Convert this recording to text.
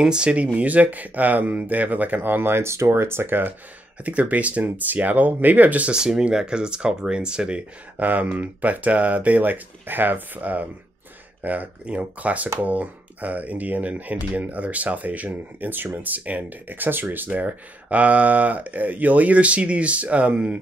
City Music. They have like an online store. It's like I think they're based in Seattle. Maybe I'm just assuming that because it's called RainCity. But they like have you know, classical Indian and Hindi and other South Asian instruments and accessories there. You'll either see these